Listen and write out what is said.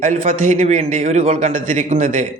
അൽ ഫതഹിന് വേണ്ടി ഒരു ഗോൾ കണ്ടെത്തിയിരിക്കുന്നത്.